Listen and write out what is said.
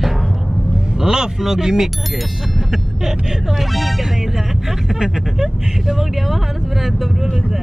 Love no gimmick, guys. Lagi kata Eza. Memang di awal harus berantem dulu, Za.